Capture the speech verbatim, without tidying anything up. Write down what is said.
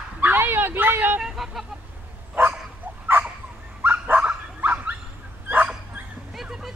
Glej jo, glej jo.